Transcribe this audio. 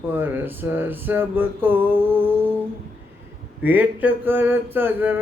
પરસ સબ કો, ભેટ કરત.